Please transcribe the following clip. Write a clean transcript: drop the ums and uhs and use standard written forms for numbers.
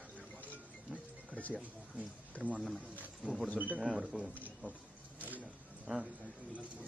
கடைசியாக திரும்ப அண்ணனை பூ போட சொல்லிட்டு. ஓகே. ஆ.